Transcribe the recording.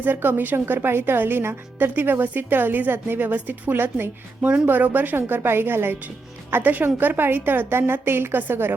जर कमी शंकरपाळी तळली ना तर ती व्यवस्थित तळली जात नाही, व्यवस्थित फुलत नाही, म्हणून बरोबर शंकरपाळी घालायची. आता शंकरपाळी तळताना तेल कसं गरम